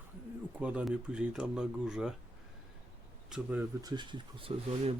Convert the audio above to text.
Układam je później tam na górze. Trzeba je wyczyścić po sezonie.